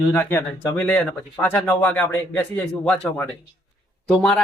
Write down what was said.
નાખીએ અને જમી લઈએ અને પછી પાછા 9 વાગે આપણે બેસી જઈશું વાંચવા માટે. તો મારા.